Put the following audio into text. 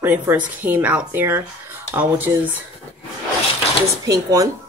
when it first came out there, which is this pink one.